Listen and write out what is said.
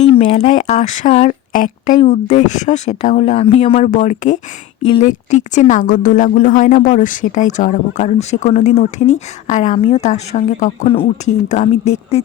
এই মেলায় আসার একটাই উদ্দেশ্য, সেটা হলো আমি আমার বরকে ইলেকট্রিক যে নাগরদোলাগুলো হয় না বড়, সেটাই চড়াবো, কারণ সে কোনোদিন ওঠেনি আর আমিও তার সঙ্গে কখনো উঠিনি। তো আমি দেখতে